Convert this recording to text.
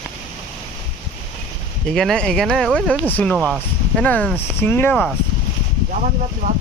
এখানে এখানে ওই যে সুনো মাছ, না চিংড়ে মাছ।